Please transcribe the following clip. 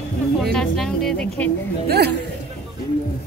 ଫୋନଟା ଆସିଲାଣି, ମୁଁ ଟିକେ ଦେଖେ।